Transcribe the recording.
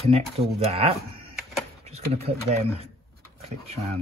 Connect all that. I'm just going to put them clips around.